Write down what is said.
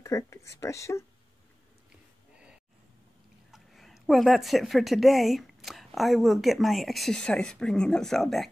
Correct expression. Well, that's it for today. I will get my exercise bringing those all back.